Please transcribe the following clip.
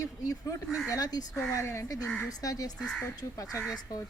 ఈ ఫ్రూట్ని ఎలా తీసుకోవాలి అని అంటే దీన్ని జ్యూస్లా చేసి తీసుకోవచ్చు, పచ్చడి చేసుకోవచ్చు.